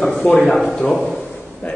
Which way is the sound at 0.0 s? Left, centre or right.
Centre.